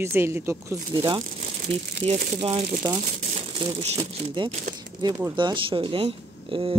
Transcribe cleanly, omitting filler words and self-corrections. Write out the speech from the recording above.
159 lira bir fiyatı var. Bu da bu şekilde. Ve burada şöyle.